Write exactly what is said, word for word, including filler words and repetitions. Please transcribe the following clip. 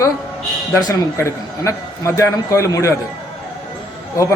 தரிசனம் கிடைக்கும். ஆனால் மத்தியானம் கோயில் முடியாது, ஓப்பன்.